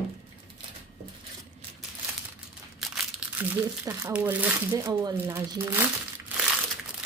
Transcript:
بدي افتح أول وحدة، أول عجينة.